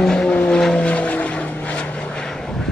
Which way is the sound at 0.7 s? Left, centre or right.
Left.